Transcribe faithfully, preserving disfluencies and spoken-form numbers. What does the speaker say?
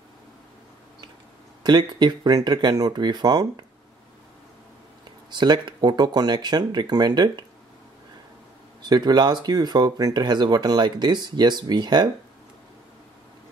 Click if printer cannot be found. Select auto connection recommended. So it will ask you if our printer has a button like this. Yes, we have.